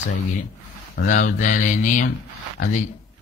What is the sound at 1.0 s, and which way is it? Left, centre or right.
Speech, left.